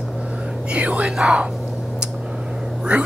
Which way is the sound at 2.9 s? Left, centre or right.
Right.